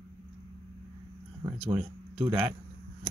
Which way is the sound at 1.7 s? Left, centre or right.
Centre.